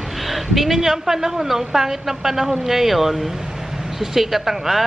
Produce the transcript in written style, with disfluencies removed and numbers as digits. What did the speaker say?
Tingnan niyo ang panahon, no? Ang pangit ng panahon ngayon. Sisikat ang